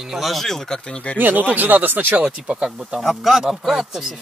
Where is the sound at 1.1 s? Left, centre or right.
Right.